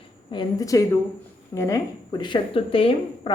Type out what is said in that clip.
എന്ത് ചെയ്തു? ഇങ്ങനെ പുരുഷത്വത്തെയും